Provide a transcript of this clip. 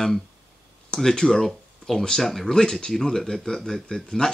The two are almost certainly related. You know that the